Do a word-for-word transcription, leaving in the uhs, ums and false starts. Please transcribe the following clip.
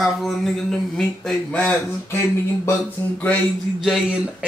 For a nigga to meet they masters, K B and Bucks and Crazy J and